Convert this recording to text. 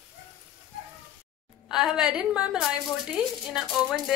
I have added my Malai Boti in an oven.